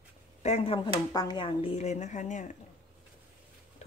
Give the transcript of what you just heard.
แป้งทำขนมปังอย่างดีเลยนะคะเนี่ย